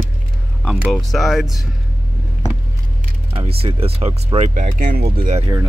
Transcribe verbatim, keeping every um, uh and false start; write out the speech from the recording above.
on both sides. Obviously this hooks right back in. We'll do that here in a